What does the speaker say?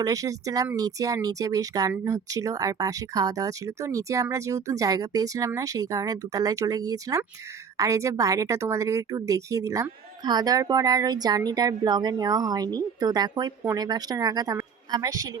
চলে এসেছিলাম নিচে, আর নিচে বেশ গান হচ্ছিল আর পাশে খাওয়া দাওয়া ছিল। তো নিচে আমরা যেহেতু জায়গা পেয়েছিলাম না, সেই কারণে দোতলায় চলে গিয়েছিলাম। আর এই যে বাইরেটা তোমাদেরকে একটু দেখিয়ে দিলাম। খাওয়া দাওয়ার পর আর ওই জার্নিটার ব্লগে নেওয়া হয়নি। তো দেখো, ওই 4:45 নাগাদ আমরা শিলিগুড়ি।